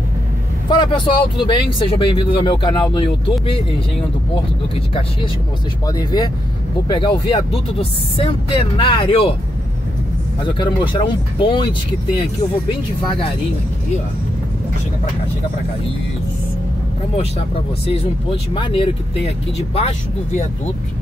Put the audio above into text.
Fala pessoal, tudo bem? Sejam bem-vindos ao meu canal no YouTube, Engenho do Porto Duque de Caxias. Como vocês podem ver, vou pegar o viaduto do Centenário. Mas eu quero mostrar um point que tem aqui. Eu vou bem devagarinho aqui, ó. Chega pra cá, chega pra cá. Isso. Pra mostrar pra vocês um point maneiro que tem aqui debaixo do viaduto.